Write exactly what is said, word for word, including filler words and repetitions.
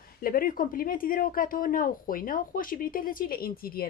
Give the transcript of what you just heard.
لەبەرەوەی complement ی دەرەوە کاتەوە ناو خۆی، ناو خۆشی بریتە لە چی؟ لە interior.